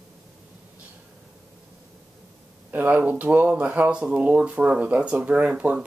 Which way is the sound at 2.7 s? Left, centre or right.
Right.